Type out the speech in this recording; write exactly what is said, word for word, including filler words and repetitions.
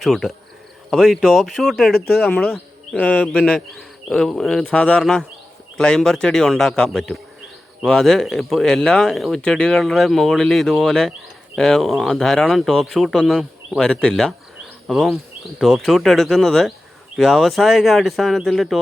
Shoot. അപ്പോൾ ഈ top shoot എടുത്ത് നമ്മൾ പിന്നെ സാധാരണ ക്ലൈംബർ ചെടി ഉണ്ടാക്കാൻ പറ്റും. അപ്പോൾ അത് ഇപ്പോൾ എല്ലാ ചെടികളുടെ മുകളിൽ ഇതുപോലെ ധാരാളം ടോപ്പ് ഷൂട്ടൊന്നും വരത്തില്ല. അപ്പം ടോപ്പ് ഷൂട്ട് എടുക്കുന്നത് വ്യാവസായിക അടിസ്ഥാനത്തിൽ.